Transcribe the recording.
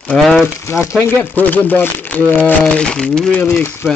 I can get Prism, but it's really expensive.